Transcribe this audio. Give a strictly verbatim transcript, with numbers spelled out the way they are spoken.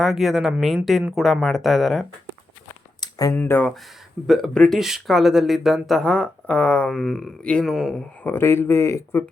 ಅದನ್ನು ಮೇಂಟೈನ್ ಕೂಡ ಮಾಡ್ತಾ ಇದ್ದಾರೆ. ಆ್ಯಂಡ್ ಬ್ರಿಟಿಷ್ ಕಾಲದಲ್ಲಿದ್ದಂತಹ ಏನು ರೈಲ್ವೆ ಎಕ್ವಿಪ್.